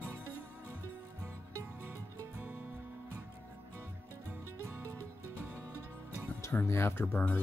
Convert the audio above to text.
Turn the afterburner.